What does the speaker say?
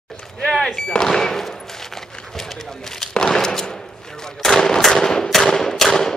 Yeah, I stopped. I think I'm done. Everybody go.